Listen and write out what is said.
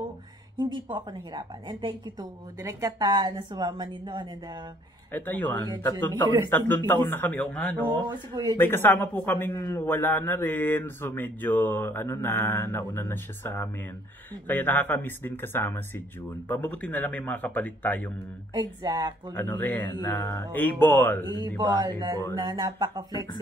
Hindi po ako nahirapan. And thank you to Direk Kata na sumama din noon and At ayun, Kuya Jun, 3 taon na kami. Oo nga, no? Oo, si Kuya Jun. May kasama po kaming wala na rin. So medyo, ano na, nauna na siya sa amin. Kaya nakakamiss din kasama si June. Mabuti na lang may mga kapalit tayong ano rin, na able, di ba? Able, na napaka-flexible.